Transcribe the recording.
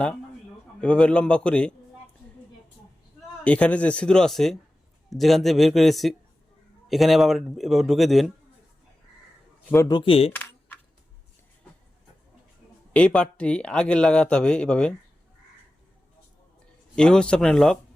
এভাবে লম্বা করে এখানে যে ছিদ্র আছে যেখান থেকে বের করেছি এখানে আবার এভাবে ঢুকে দেবেন। এবার ঢুকিয়ে এই পার্টটি আগে লাগাতে হবে এভাবে। এই হচ্ছে আপনার লক।